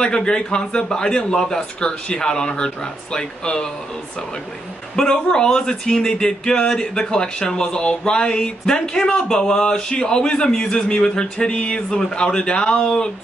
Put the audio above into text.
Like a great concept, but I didn't love that skirt she had on her dress. Like, oh, it was so ugly. But overall, as a team, they did good. The collection was all right. Then came out Boa. She always amuses me with her titties, without a doubt.